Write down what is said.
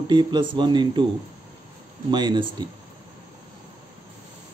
T plus 1 into minus t.